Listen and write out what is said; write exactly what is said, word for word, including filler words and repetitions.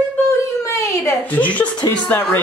Rainbow you made. Did you just taste that rainbow?